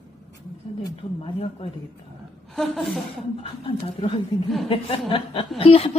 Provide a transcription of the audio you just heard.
선생님 돈 많이 갖고 와야 되겠다. 한 판 다 들어가게 생겼네. 그게 한.